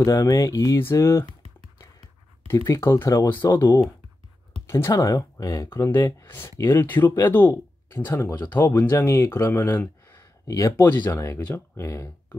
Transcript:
그 다음에 is difficult라고 써도 괜찮아요. 예, 그런데 얘를 뒤로 빼도 괜찮은 거죠. 더 문장이 그러면은 예뻐지잖아요. 그죠? 예.